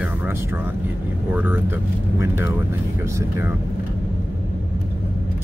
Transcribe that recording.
Down restaurant. You order at the window and then you go sit down.